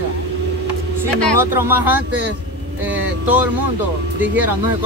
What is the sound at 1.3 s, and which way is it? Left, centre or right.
Speech, centre.